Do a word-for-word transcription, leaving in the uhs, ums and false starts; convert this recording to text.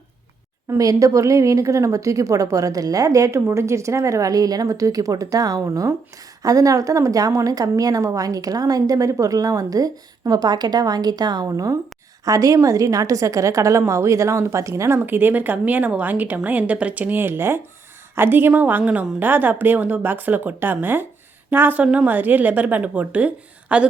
நம்ம எந்த பொருளையும் வீணுக்குன்னு நம்ம தூக்கி போட போகிறதில்ல. டேட்டு முடிஞ்சிருச்சுன்னா வேறு வழி இல்லை, நம்ம தூக்கி போட்டு தான் ஆகணும். அதனால தான் நம்ம ஜாமானும் கம்மியாக நம்ம வாங்கிக்கலாம். ஆனால் இந்த மாதிரி பொருள்லாம் வந்து நம்ம பாக்கெட்டாக வாங்கி தான் ஆகணும். அதே மாதிரி நாட்டு சர்க்கரை, கடலை மாவு இதெல்லாம் வந்து பார்த்திங்கன்னா நமக்கு இதேமாதிரி கம்மியாக நம்ம வாங்கிட்டோம்னா எந்த பிரச்சனையும் இல்லை. அதிகமாக வாங்கினோம்னா அதை அப்படியே வந்து பாக்ஸில் கொட்டாமல் நான் சொன்ன மாதிரியே லெப்பர் பேண்டு போட்டு அது.